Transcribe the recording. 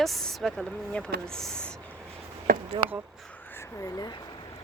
Bakalım yaparız. Şimdi hop şöyle.